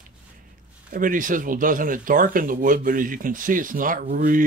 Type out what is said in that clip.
Everybody says, well, doesn't it darken the wood? But as you can see, it's not really